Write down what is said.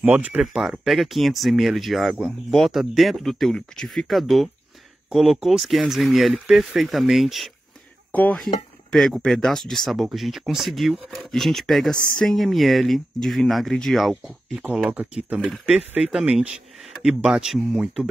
Modo de preparo: pega 500 ml de água, bota dentro do teu liquidificador, colocou os 500 ml perfeitamente, corre, pega o pedaço de sabão que a gente conseguiu e a gente pega 100 ml de vinagre de álcool e coloca aqui também perfeitamente e bate muito bem.